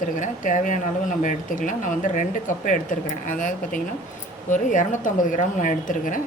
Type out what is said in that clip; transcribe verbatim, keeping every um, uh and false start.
எடுத்துருக்கிறேன். தேவையான அளவு நம்ம எடுத்துக்கலாம். நான் வந்து ரெண்டு கப்பு எடுத்துருக்கிறேன். அதாவது பார்த்திங்கன்னா ஒரு இரநூத்தம்பது கிராம் நான் எடுத்துருக்கிறேன்.